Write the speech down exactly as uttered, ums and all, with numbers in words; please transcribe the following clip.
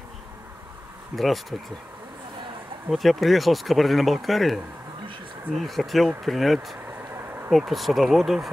Здравствуйте. Вот я приехал с Кабардино-Балкарии и хотел принять опыт садоводов.